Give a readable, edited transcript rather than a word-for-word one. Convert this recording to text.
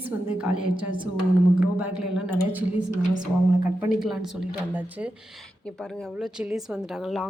வந்து காலி ஆயிடுச்சா. ஸோ நம்ம க்ரோ பேக்ல எல்லாம் நிறைய சில்லிஸ் இருந்தாங்க. ஸோ அவங்கள கட் பண்ணிக்கலான்னு சொல்லிட்டு வந்தாச்சு. இங்கே பாருங்கள், எவ்வளோ சில்லிஸ் வந்துட்டாங்க. லாங்.